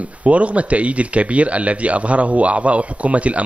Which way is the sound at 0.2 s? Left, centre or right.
Right.